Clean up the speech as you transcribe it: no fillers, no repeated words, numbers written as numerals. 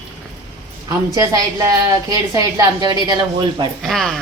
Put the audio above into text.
आमच्या साईडला, खेड साईडला आमच्याकडे त्याला होल पाडतात.